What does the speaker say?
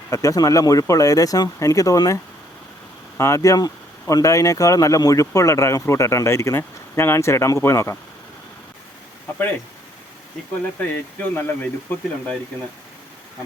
അത്യാവശ്യം നല്ല മുഴുപ്പുള്ള, ഏകദേശം എനിക്ക് തോന്നുന്നത് ആദ്യം ഉണ്ടായതിനേക്കാൾ നല്ല മുഴുപ്പുള്ള ഡ്രാഗൺ ഫ്രൂട്ടായിട്ടാണ് ഉണ്ടായിരിക്കുന്നത്. ഞാൻ കാണിച്ചു തരാം, നമുക്ക് പോയി നോക്കാം. അപ്പോഴേ ഇക്കൊല്ലത്തെ ഏറ്റവും നല്ല വലുപ്പത്തിലുണ്ടായിരിക്കുന്ന.